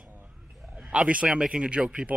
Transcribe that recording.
Obviously, I'm making a joke, people.